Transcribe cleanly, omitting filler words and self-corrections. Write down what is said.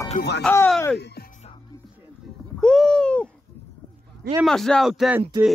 Ej! Uuu! Nie ma, że autentyk!